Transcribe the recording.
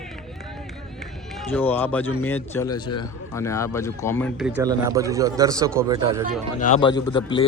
જો આ બાજુ મેચ ચાલે છે અને આ બાજુ કોમેન્ટ્રી ચાલે અને આ બાજુ જો દર્શકો બેઠા છે જો, અને આ બાજુ બધા પ્લેયર.